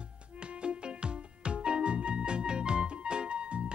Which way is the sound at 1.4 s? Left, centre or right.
Right.